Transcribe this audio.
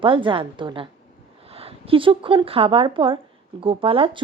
গোপাল জানতো না। কিছুক্ষণ খাবার পর গোপাল আর